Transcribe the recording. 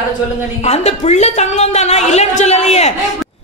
சொல்லுங்க நீங்க. அந்த புள்ள தங்கம் தான், நான் இல்லைன்னு சொல்லலையே.